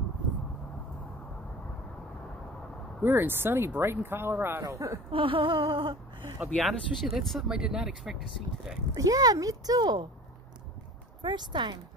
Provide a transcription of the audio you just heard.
We're in sunny Brighton, Colorado. I'll be honest with you, that's something I did not expect to see today. Yeah, me too. First time.